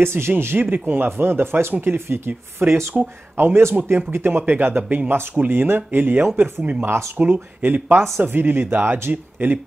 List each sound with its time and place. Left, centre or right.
0.0 s speech: right
2.6 s speech: right
6.6 s speech: right
6.9 s speech: right
7.2 s speech: right